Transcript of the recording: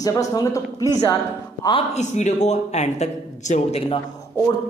जबरदस्त होंगे। तो प्लीज यार आप इस वीडियो को एंड तक जरूर देखना। और।